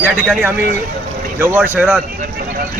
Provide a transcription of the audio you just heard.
या ठिकाणी आम्ही जव्हार शहरात.